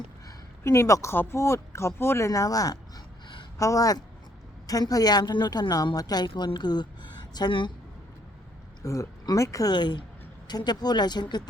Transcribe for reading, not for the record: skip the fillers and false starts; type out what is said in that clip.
พี่นีบอกขอพูด ขอพูดเลยนะว่า เพราะว่า ฉันพยายามทนุถนอมหัวใจคนคือ ฉัน ไม่เคย ฉันจะพูดอะไรฉันก็